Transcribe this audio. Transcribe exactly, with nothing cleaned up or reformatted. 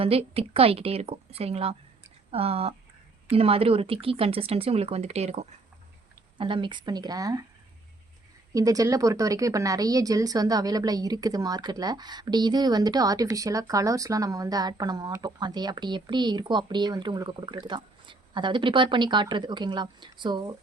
வந்து திக்காகிக்கிட்டே இருக்கும், சரிங்களா? இந்த மாதிரி ஒரு திக்கி கன்சிஸ்டன்சி உங்களுக்கு வந்துக்கிட்டே இருக்கும். நல்லா மிக்ஸ் பண்ணிக்கிறேன். இந்த ஜெல்லை பொறுத்த வரைக்கும் இப்போ நிறைய ஜெல்ஸ் வந்து அவைலபிளாக இருக்குது மார்க்கெட்டில். பட் இது வந்துட்டு ஆர்டிஃபிஷியலாக கலர்ஸ்லாம் நம்ம வந்து ஆட் பண்ண மாட்டோம். அதே அப்படி எப்படி இருக்கோ அப்படியே வந்துட்டு உங்களுக்கு கொடுக்குறது தான், அதாவது ப்ரிப்பேர் பண்ணி காட்டுறது, ஓகேங்களா? ஸோ.